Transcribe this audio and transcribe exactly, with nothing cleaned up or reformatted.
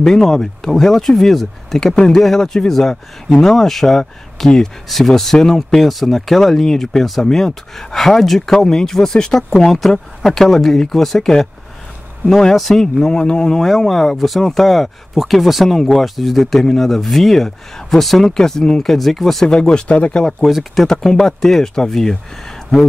Bem nobre. Então relativiza, tem que aprender a relativizar e não achar que se você não pensa naquela linha de pensamento, radicalmente você está contra aquela linha que você quer. Não é assim, não, não, não é uma. Você não está. Porque você não gosta de determinada via, você não quer, não quer dizer que você vai gostar daquela coisa que tenta combater esta via.